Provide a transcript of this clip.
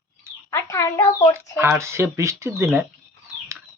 আর ঠান্ডাও পড়ছে। আর সে বৃষ্টির দিনে।